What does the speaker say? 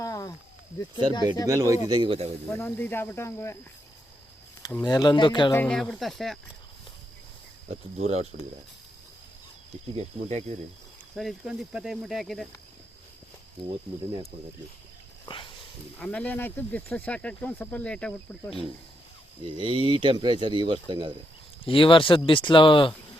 ಬಿಸಿಲು. Sir, bed ಮೇಲೆ ಹೋಯ್ತಿದ್ದಂಗೆ ಗೊತ್ತಾಗೋದು. ಒಂದೊಂದು ಇದಾಗ್ಬಿಟ್ಟು ಹಂಗೆ. ಮೇಲೊಂದು ಕೆಳಗೊಂದು. ಆಗ್ಬಿಡ್ತು ಅಷ್ಟೇ. ಹತ್ತು ದೂರ ಹೊಡ್ಸ್ಬಿಟ್ಟಿದ್ರ. ಇಷ್ಟಿಗೆ ಎಷ್ಟು ಮೂಟೆ ಹಾಕಿದ್ರಿ? ಸರ್, ಇದಕ್ಕೊಂದು 25 ಮೂಟೆ ಹಾಕಿದೆ. 30 ಮೂಟೆನೇ ಹಾಕ್ಬೇಕು ಅಟ್ಲೀಸ್ಟ್. ಆಮೇಲೆ ಏನಾಯ್ತು, ಬಿಸಿಲು ಶಾಖಕ್ಕೆ ಒಂದು ಸ್ವಲ್ಪ ಲೇಟಾಗಿ ಬಿಟ್ಬಿಡ್ತು ಅಷ್ಟೇ. ಈ ಟೆಂಪ್ರೇಚರ್ ಈ ವರ್ಷದಂಗಾದ್ರೆ. ಈ ವರ್ಷದ ಬಿಸಿಲು.